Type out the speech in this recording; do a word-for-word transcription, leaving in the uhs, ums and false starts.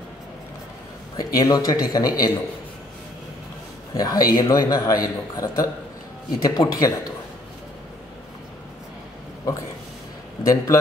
येलोच्या ठिकाणी येलो, हा येलो आहे ना, हा येलो खरं तर इथे पुट केला तो. Okay, then plus.